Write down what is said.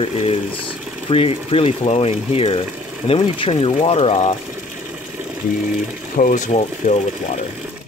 Is freely flowing here, and then when you turn your water off, the hose won't fill with water.